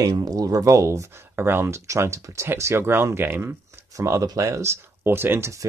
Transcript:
Will revolve around trying to protect your ground game from other players or to interfere.